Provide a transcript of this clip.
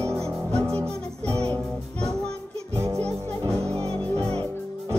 What you gonna say? No one can be just like me anyway.